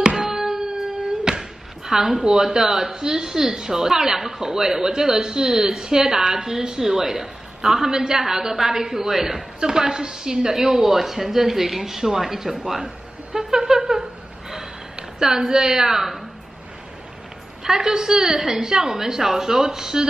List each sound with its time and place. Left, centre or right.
0.0 s a sound: right
1.9 s a woman's voice: centre
17.6 s a woman's voice: centre